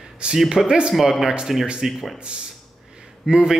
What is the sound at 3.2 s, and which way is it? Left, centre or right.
Speech, centre.